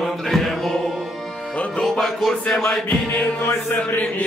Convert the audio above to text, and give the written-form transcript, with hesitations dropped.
Trebuie. După curse mai bine noi să primim.